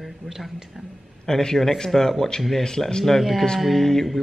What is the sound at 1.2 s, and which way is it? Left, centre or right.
A man's voice, centre.